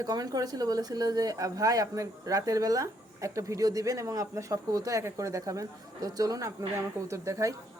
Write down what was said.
Comment করেছিল, বলেছিল যে ভাই আপনার রাতের বেলা একটা ভিডিও দিবেন এবং আপনার সব কবুতর এক এক করে দেখাবেন। তো চলুন আপনাদের আমার কবুতর দেখাই।